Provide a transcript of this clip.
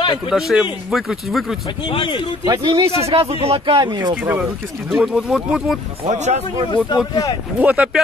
Куда шею выкрутить, выкрутить. Поднимись и сразу кулаками его. Руки скидывай, руки скидывай. Вот, вот, вот, вот, вот. Вот сейчас будет. Вот, вот, вот опять.